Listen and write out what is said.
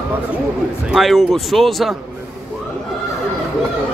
Aí Hugo Souza.